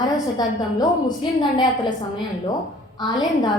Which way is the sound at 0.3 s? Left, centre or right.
Centre.